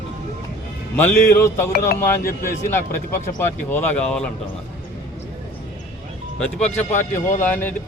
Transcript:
మళ్ళీ ఈరోజు తగుదనమ్మా అని చెప్పేసి నాకు ప్రతిపక్ష పార్టీ హోదా కావాలంటున్నారు. ప్రతిపక్ష పార్టీ హోదా అనేది